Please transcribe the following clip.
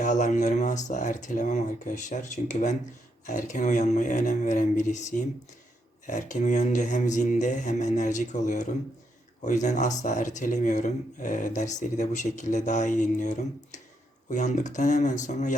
Alarmlarımı asla ertelemem arkadaşlar. Çünkü ben erken uyanmaya önem veren birisiyim. Erken uyanınca hem zinde hem enerjik oluyorum. O yüzden asla ertelemiyorum. Dersleri de bu şekilde daha iyi dinliyorum. Uyandıktan hemen sonra.